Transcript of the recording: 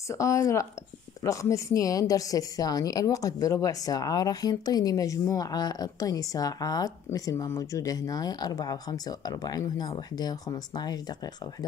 سؤال رقم 2، درس الثاني، الوقت بربع ساعة. راح ينطيني مجموعة، يعطيني ساعات مثل ما موجودة هنا 4:45، وهنا 1:15، 1.